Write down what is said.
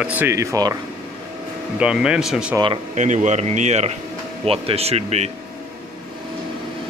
Let's see if our dimensions are anywhere near what they should be.